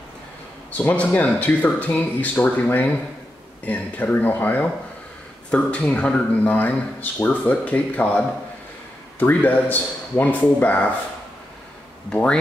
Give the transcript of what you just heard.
So once again, 213 East Dorothy Lane in Kettering, Ohio, 1,309 square foot Cape Cod, 3 beds, 1 full bath, brand